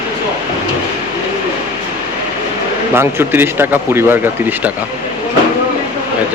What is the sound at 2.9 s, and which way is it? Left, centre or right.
A man's voice, centre.